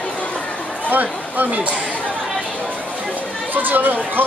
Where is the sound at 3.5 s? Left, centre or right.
Right.